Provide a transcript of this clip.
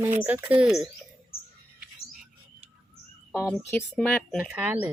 หนึ่งก็คือ ปอมคริสต์มาสนะคะหรื